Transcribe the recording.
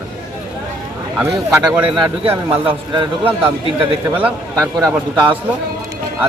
আমি কাটাগড়ে না ঢুকে আমি মালদা হসপিটালে ঢুকলাম, তো আমি তিনটা দেখতে পেলাম। তারপরে আবার দুটো আসলো। আর